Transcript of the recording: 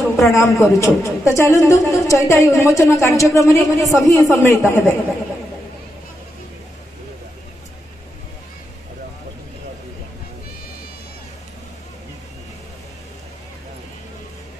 ପ୍ରଣାମ କରୁଛୁ। ତ ଚାଲନ୍ତୁ, ଚୈତାଳି ଉନ୍ମୋଚନ କାର୍ଯ୍ୟକ୍ରମରେ ସଭିଏଁ ସମ୍ମିଳିତ ହେବେ।